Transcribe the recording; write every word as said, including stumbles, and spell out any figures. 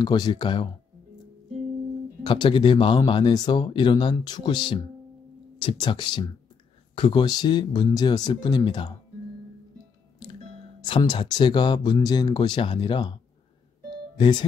것일까요? 갑자기 내 마음 안에서 일어난 추구심, 집착심, 그것이 문제였을 뿐입니다. 삶 자체가 문제인 것이 아니라 내